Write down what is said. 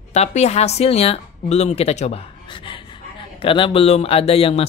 Tapi hasilnya belum kita coba. Karena belum ada yang